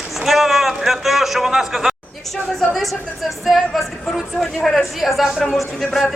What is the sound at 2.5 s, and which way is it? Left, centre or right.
A woman's voice, centre.